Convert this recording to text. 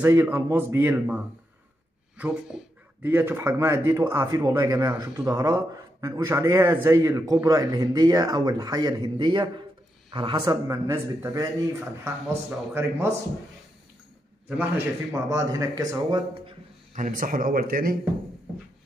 زي الالماس بيلمع. شوف ديت، شوف حجمها قد إيه، توقع فيل والله يا جماعة. شفتوا ظهرها منقوش عليها زي الكوبرا الهندية أو الحية الهندية، على حسب ما الناس بتتابعني في أنحاء مصر أو خارج مصر. زي ما إحنا شايفين مع بعض هنا الكاس اهوت، هنمسحه الأول تاني.